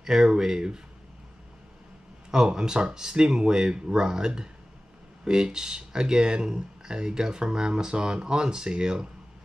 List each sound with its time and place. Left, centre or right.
0.0 s speech: centre
2.3 s speech: centre